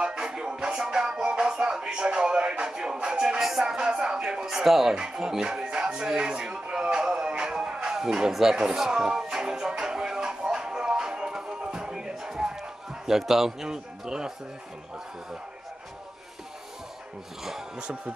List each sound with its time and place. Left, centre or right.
0.0 s music: centre
4.9 s chicken: centre
13.0 s a man's voice: centre
17.4 s a man's voice: centre